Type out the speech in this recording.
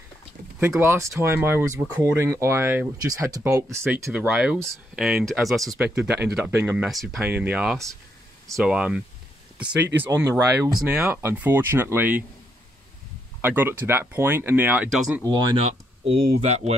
I think last time I was recording, I just had to bolt the seat to the rails, and as I suspected, that ended up being a massive pain in the ass. So the seat is on the rails now. Unfortunately, I got it to that point, and now it doesn't line up all that well.